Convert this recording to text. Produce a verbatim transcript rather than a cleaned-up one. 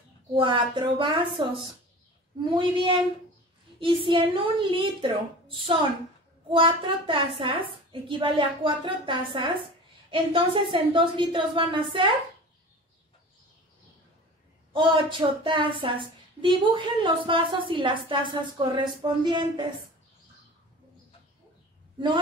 Cuatro vasos. Muy bien. Y si en un litro son cuatro tazas, equivale a cuatro tazas, entonces en dos litros van a ser ocho tazas. Dibujen los vasos y las tazas correspondientes. No.